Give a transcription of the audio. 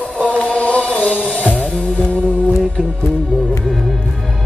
I don't wanna wake up alone.